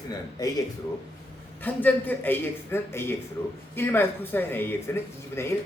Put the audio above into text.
X는 AX로, 탄젠트 AX는 AX로, 1 마이너스 코사인 AX는 2분의 1.